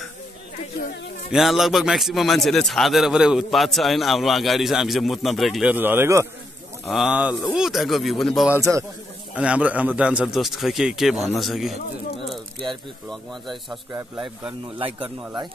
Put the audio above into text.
यहाँ लगभग म्याक्सिमम मान्छेहरूले छादेर पुरै उत्पात छ होइन। हाम्रो वहाँ गाडी छ, हामी चाहिँ मुत्न ब्रेक लिएर झरेको। ऊ त्यहाँको भ्यू पनि बवाल छ। अनि हाम्रो डान्सर दोस्त खै के भन्न छ कि? मेरो बिआरपी भ्लगमा चाहिँ सब्सक्राइब लाइक गर्नु होला है।